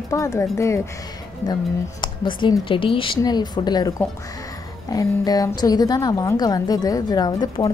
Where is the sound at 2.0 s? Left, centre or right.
Centre.